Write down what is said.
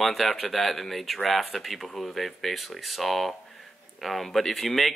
Month after that, then they draft the people who they've basically saw. But if you make